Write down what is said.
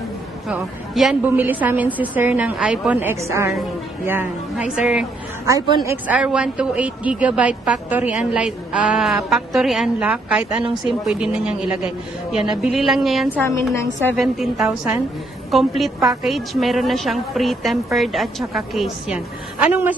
Oo. Yan, bumili sa amin si sir ng iPhone XR. Yan. Hi, sir. iPhone XR 128 GB factory unlock. Kahit anong SIM pwede na niyang ilagay. Yan, nabili lang niya yan sa amin ng 17,000. Complete package. Meron na siyang pre-tempered at saka case yan. Anong mas